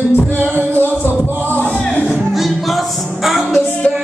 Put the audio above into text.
Tearing us apart. We must understand.